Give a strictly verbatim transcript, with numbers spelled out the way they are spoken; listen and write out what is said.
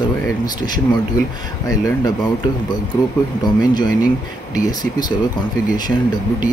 Server administration module, I learned about workgroup, domain joining, D H C P server configuration, W D.